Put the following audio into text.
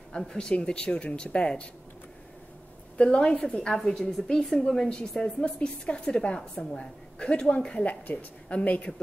and putting the children to bed. The life of the average Elizabethan woman, she says, must be scattered about somewhere. Could one collect it and make a book?